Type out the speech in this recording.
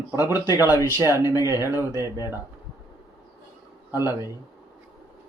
ಪ್ರವೃತ್ತಿಗಳ ವಿಷಯ ನಿಮಗೆ ಹೇಳುವುದೇ ಬೇಡ ಅಲ್ಲವೇ?